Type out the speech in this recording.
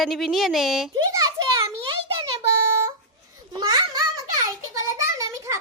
নিবি নিয়ে নে। ঠিক আছে, আমি এইটা নেব। মা, মা, আমাকে আরেকটা কলা দাও না, আমি খাবো।